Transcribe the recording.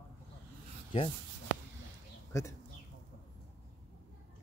Gel. Hadi.